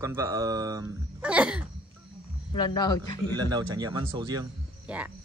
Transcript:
Con vợ lần đầu trải nghiệm ăn sầu riêng. Dạ.